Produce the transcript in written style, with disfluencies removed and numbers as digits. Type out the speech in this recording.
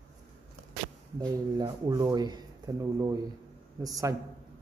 Đây là u lồi, thân u lồi rất xanh.